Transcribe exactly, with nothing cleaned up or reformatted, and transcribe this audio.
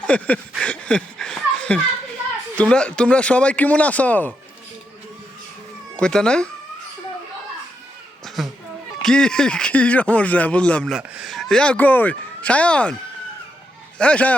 তোমরা তোমরা সবাই কেমন আছো? কইতা না? কি কি সমস্যা বুঝলাম না। ইয়া কই সায়ন, এ সায়ন।